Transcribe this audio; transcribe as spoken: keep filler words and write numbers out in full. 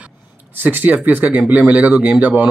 Sixty F P S का game play मिलेगा। तो गेम जब ऑन।